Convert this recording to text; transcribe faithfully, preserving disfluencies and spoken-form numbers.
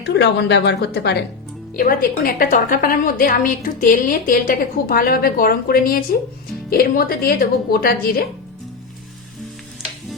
একটু লবণ ব্যবহার করতে পারেন। এবার দেখুন, একটা তরকা প্যানের মধ্যে আমি একটু তেল নিয়ে তেলটাকে খুব ভালোভাবে গরম করে নিয়েছি। এর মধ্যে দিয়ে দেবো গোটা জিরে।